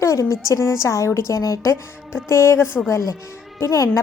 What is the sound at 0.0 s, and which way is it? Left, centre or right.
A woman's voice, left.